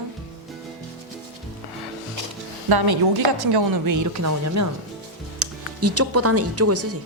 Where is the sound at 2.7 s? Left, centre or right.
Right.